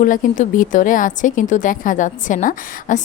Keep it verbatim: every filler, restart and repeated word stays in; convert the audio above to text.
কিন্তু ভিতরে আছে, কিন্তু দেখা যাচ্ছে না।